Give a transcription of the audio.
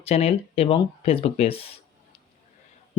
Channel এবং Facebook page.